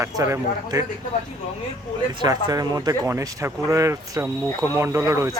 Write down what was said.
স্ট্রাকচারের মধ্যে গণেশ ঠাকুরের মুখমণ্ডলও রয়েছে।